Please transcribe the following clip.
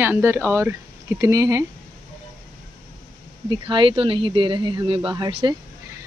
अंदर और कितने हैं, दिखाई तो नहीं दे रहे हमें बाहर से।